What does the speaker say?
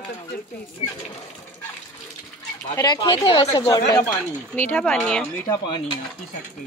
रखे थे वैसे बॉटल। मीठा पानी है। मीठा पानी है, पी सकते हो।